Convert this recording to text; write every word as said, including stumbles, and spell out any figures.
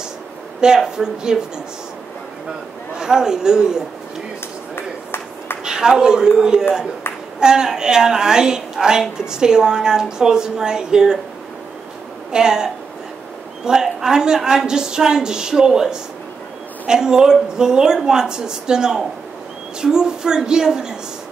That forgiveness. Amen. Hallelujah. Jesus' name. Hallelujah. And, and I, I could stay long. I'm closing right here. And but I'm, I'm just trying to show us. And Lord, the Lord wants us to know through forgiveness.